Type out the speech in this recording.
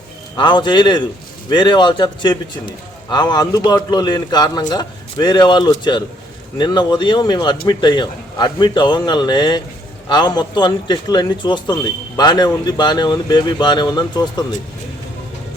ఆమె చేయలేదు, వేరే వాళ్ళ చేత చేపించింది. ఆమె అందుబాటులో లేని కారణంగా వేరే వాళ్ళు వచ్చారు. నిన్న ఉదయం మేము అడ్మిట్ అయ్యాం. అడ్మిట్ అవ్వగానే ఆమె మొత్తం అన్ని టెస్టులు అన్నీ చూస్తుంది. బాగానే ఉంది, బాగానే ఉంది, బేబీ బాగానే ఉందని చూస్తుంది.